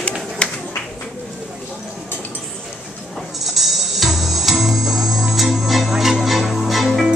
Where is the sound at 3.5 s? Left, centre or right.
Centre.